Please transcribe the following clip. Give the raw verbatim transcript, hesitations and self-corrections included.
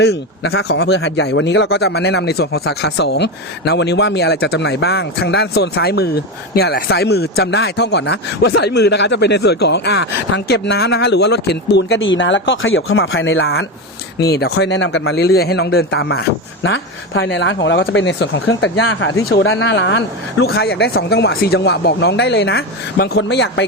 หนึ่งนะคะของอำเภอหาดใหญ่วันนี้เราก็จะมาแนะนำในส่วนของสาขาสองนะวันนี้ว่ามีอะไรจะจำหน่ายบ้างทางด้านโซนซ้ายมือเนี่ยแหละซ้ายมือจำได้ท่องก่อนนะ ว่าซ้ายมือนะคะจะเป็นในส่วนของอ่าถังเก็บน้ำนะคะ หรือว่ารถเข็นปูนก็ดีนะ แล้วก็ขยับเข้ามาภายในร้าน นี่เดี๋ยวค่อยแนะนำกันมาเรื่อยๆให้น้องเดินตามมานะ ภายในร้านของเราก็จะเป็นในส่วนของเครื่องตัดหญ้าค่ะ ที่โชว์ด้านหน้าร้าน ลูกค้าอยากได้ สอง จังหวะ สี่ จังหวะบอกน้องได้เลยนะ บางคนไม่อยากไป